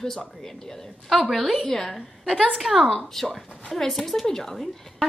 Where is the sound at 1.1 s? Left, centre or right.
Centre.